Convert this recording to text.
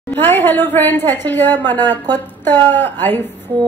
Hi hello friends, యాక్చువల్గా మన కొత్త ఐఫోన్